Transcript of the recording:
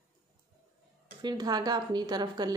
फिर धागा अपनी तरफ कर।